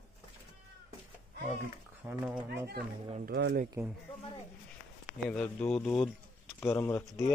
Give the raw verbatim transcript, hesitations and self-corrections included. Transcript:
अभी खाना वाना तो नहीं बन रहा, लेकिन इधर दूध वूध गर्म रख दिया।